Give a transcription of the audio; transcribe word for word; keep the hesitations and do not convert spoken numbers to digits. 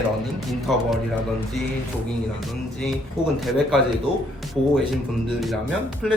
러닝, 인터벌이라든지 조깅이라든지 혹은 대회까지도 보고 계신 분들이라면.